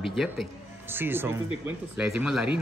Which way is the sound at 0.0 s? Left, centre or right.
Centre.